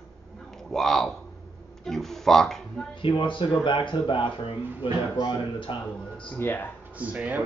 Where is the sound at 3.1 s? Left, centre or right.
Left.